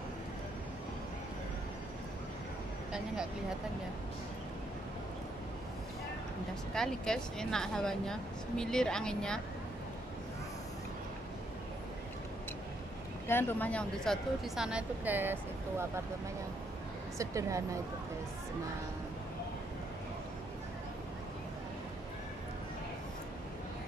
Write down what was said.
Kayaknya nggak kelihatan ya. Indah sekali guys, enak hawanya, semilir anginnya. Dan rumahnya untuk satu di sana itu guys, itu apartemen yang sederhana itu guys. Nah,